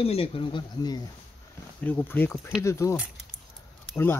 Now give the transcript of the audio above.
때문에 그런 건 아니에요. 그리고 브레이크 패드도 얼마.